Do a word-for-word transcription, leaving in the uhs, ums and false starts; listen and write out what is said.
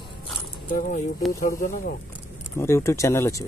ଏଟା କ'ଣ ୟୁଟ୍ୟୁବ ଛାଡୁଛ ନା କ'ଣ? ମୋର ୟୁଟ୍ୟୁବ୍ ଚ୍ୟାନେଲ୍ ଅଛି।